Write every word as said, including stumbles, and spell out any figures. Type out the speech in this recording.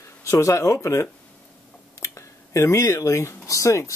So as I open it, it immediately sinks.